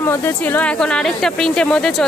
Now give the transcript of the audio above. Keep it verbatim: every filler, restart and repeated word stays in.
মধ্যে ছিল, এখন আরেকটা প্রিন্টের মধ্যে চলে।